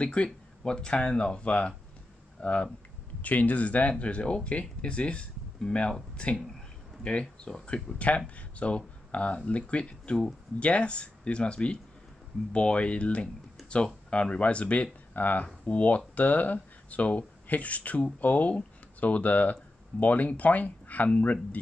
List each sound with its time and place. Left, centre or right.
0.0 s speech: left